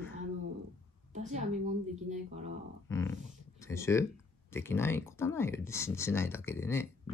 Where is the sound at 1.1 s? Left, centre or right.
Centre.